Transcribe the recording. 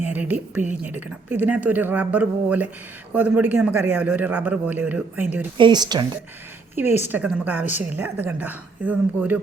ഞെരടി പിഴിഞ്ഞെടുക്കണം. അപ്പോൾ ഇതിനകത്തൊരു റബ്ബർ പോലെ, ഗോതമ്പ് പൊടിക്ക് നമുക്കറിയാമല്ലോ, ഒരു റബ്ബർ പോലെ ഒരു അതിന്റെ ഒരു വേസ്റ്റുണ്ട്. ഈ വേസ്റ്റൊക്കെ നമുക്ക് ആവശ്യമില്ല. അത് കണ്ടോ, ഇത് നമുക്കൊരു